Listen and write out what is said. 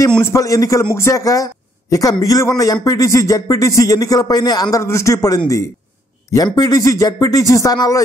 Municipal ఎన్నికలు ముగిశాక ఇక మిగిలి ఉన్న ఎంపీటీసీ, జడ్పీటీసీ ఎన్నికలపైనే అందరి దృష్టి పడింది. ఎంపీటీసీ, జడ్పీటీసీ స్థానాల్లో